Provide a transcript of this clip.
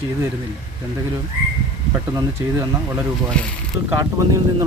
ചെയ്തു തരുന്നില്ല. എന്തെങ്കിലും പെട്ടെന്നൊന്ന് ചെയ്തു തന്നാൽ വളരെ ഉപകാരമായിരിക്കും. കാട്ടുപന്നിയിൽ നിന്നുള്ള.